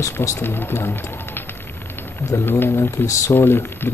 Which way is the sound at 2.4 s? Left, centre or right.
Left.